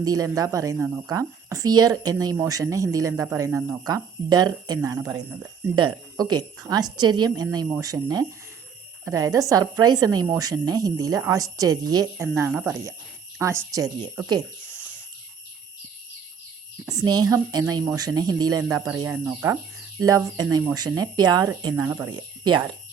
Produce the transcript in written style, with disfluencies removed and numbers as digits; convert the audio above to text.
ഹിന്ദിയിൽ എന്താ പറയുന്നത് നോക്കാം. ഫിയർ എന്ന ഇമോഷനെ ഹിന്ദിയിൽ എന്താ പറയുന്നത് നോക്കാം. ഡർ എന്നാണ് പറയുന്നത്, ഡർ. ഓക്കെ. ആശ്ചര്യം എന്ന ഇമോഷനെ, അതായത് സർപ്രൈസ് എന്ന ഇമോഷനെ ഹിന്ദിയിൽ ആശ്ചര്യ എന്നാണ് പറയുക, ആശ്ചര്യ. ഓക്കെ. സ്നേഹം എന്ന ഇമോഷനെ ഹിന്ദിയിൽ എന്താ പറയുക എന്ന് നോക്കാം. ലവ് എന്ന ഇമോഷനെ പ്യാർ എന്നാണ് പറയുക, പ്യാർ.